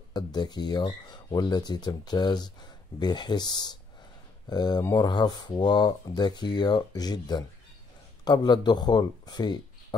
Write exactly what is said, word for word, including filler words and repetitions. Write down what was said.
الذكية والتي تمتاز بحس مرهف وذكية جدا. قبل الدخول في.